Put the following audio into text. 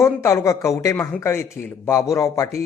तालुका कवठे महांकाळ येथील बाबूराव पाटील.